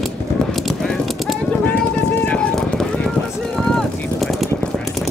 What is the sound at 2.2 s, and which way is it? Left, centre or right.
Run, centre.